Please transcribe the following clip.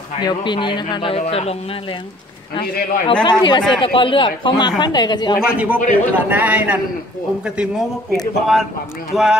เดี๋ยวปีนี้นะคะ เราจะลงหน้าแล้ง อันนี้ได้ 100 เอาพันธุ์ที่เกษตรกรเลือก เขามักพันธุ์ใดก็สิเอา ผมว่าที่บ่ปลูกละนะไอ้นั่น ผมก็สิโง่บ่ปลูก เพราะว่าทั่ว